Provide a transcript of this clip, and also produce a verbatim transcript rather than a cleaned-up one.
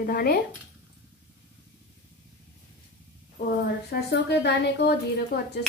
दाने और सरसों के दाने को, जीरे को अच्छे से।